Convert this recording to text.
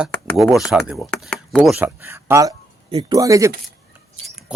গোবর সার দেব, গোবর সার। আর একটু আগে যে